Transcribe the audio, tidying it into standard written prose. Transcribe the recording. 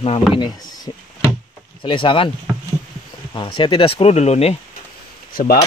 Nah, begini. Selesa kan? Nah, saya tidak skru dulu nih, sebab